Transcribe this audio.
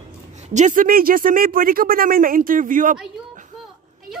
Jessamy, Jessamy, pwede ka ba namin ma-interview? Ayoko.